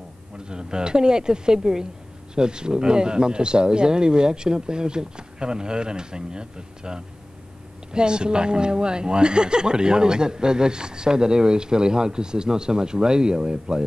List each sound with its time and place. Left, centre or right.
0.5 s speech: right